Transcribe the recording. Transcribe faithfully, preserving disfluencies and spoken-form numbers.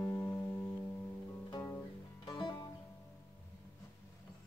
(no speech)